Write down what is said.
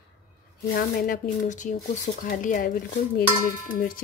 यहाँ मैंने अपनी मिर्चियों को सुखा लिया है बिल्कुल। मेरी मिर्ची।